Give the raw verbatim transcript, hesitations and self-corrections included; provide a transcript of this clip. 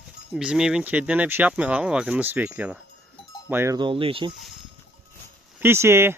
Bizim evin kedilerine bir şey yapmıyorlar ama bakın nasıl bekliyorlar. Bayırda olduğu için. Pisi.